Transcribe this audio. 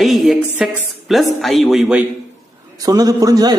Ixx plus Iyy. சொன்னது புரிஞ்சுதா?